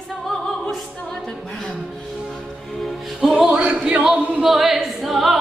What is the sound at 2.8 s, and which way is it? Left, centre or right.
Music, centre.